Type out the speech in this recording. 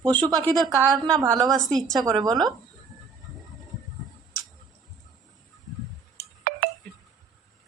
পশু পাখিদের কার না ভালোবাসতে ইচ্ছা করে বলো?